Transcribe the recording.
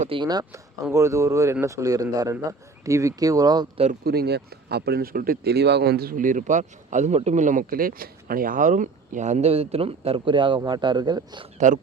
பார்த்தீங்கன்னா அங்கே ஒருவர் என்ன சொல்லியிருந்தாருன்னா, டிவிக்கே ஒரு ஆள் தற்குறிங்க அப்படின்னு சொல்லிட்டு தெளிவாக வந்து சொல்லியிருப்பார். அது மட்டும் இல்லை மக்களே, ஆனால் யாரும் எந்த விதத்திலும் தற்குறியாக மாட்டார்கள்.